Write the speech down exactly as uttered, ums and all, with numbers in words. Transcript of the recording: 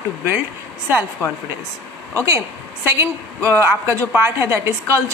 To build self confidence. Okay, second आपका जो part है that is culture.